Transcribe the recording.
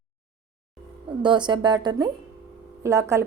దోశ బ్యాటర్ని ఇలా కలిపి.